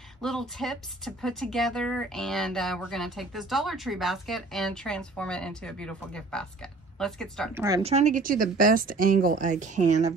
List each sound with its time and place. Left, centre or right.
0.2 s speech: centre
7.5 s speech: centre
7.9 s a woman's voice: right